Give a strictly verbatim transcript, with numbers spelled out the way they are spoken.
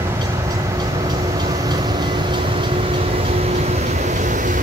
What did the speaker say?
(no speech)